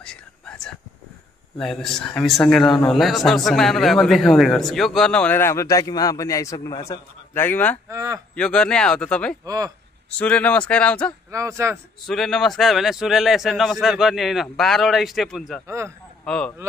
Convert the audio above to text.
बसिरहनु भएको छ। ल हेर्नुहोस्, हामीसँगै रहनु होला, सानो सानो भिडियो म देखाउँदै गर्छु। योग गर्न भनेर हाम्रो डाकीमा पनि आइसक्नु भएको छ। डाकीमा योग गर्ने आयो त तपाईँ? हो। सूर्य नमस्कार आउँछ? आउँछ। सूर्य नमस्कार भने सूर्यलाई यसरी नमस्कार गर्ने होइन, 12वटा स्टेप हुन्छ। हो।